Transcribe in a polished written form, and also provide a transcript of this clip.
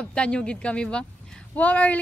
Tanyo gid kami ba? Wow, early.